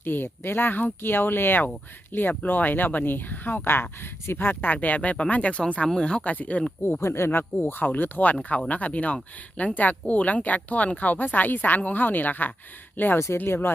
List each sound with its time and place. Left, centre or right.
0.0 s speech: left; by 6.3 s centre
6.3 s speech: left
7.0 s speech: left
13.1 s speech: left
13.4 s speech: left